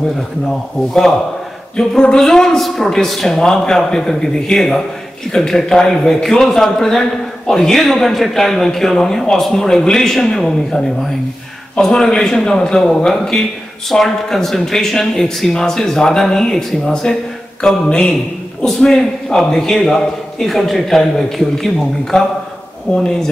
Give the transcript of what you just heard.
में रखना होगा। जो प्रोटोजोन्स प्रोटिस्ट है वहां पे आप लेकर के देखिएगा कि contractile vacuoles are present, और ये जो कंट्रेक्टाइल वैक्यूल होंगे ऑस्मोरेगुलेशन में भूमिका निभाएंगे। ऑस्मोरेगुलेशन का मतलब होगा कि सॉल्ट कंसंट्रेशन एक सीमा से ज्यादा नहीं, एक सीमा से कम नहीं। उसमें आप देखिएगा कि कंट्रेक्टाइल वैक्यूल की भूमिका होने।